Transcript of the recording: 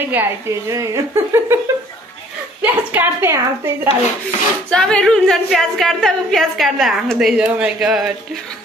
प्याज काट्दै हाँस्दैछ अरे। सबै रुन्छन् प्याज काट्दा, ऊ प्याज काट्दा हाँस्दैछ। Oh my God.